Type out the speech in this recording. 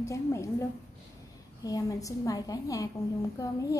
Tráng miệng luôn. Thì mình xin mời cả nhà cùng dùng cơm với.